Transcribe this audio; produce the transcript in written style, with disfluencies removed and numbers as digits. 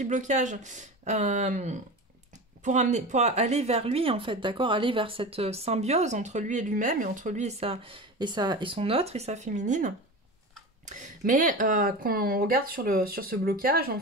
Blocage pour aller vers lui en fait, d'accord? Aller vers cette symbiose entre lui et lui-même et entre lui et son autre et sa féminine. Mais quand on regarde sur ce blocage, en